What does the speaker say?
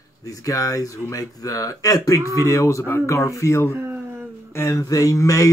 These guys who make the epic videos about Garfield, and they made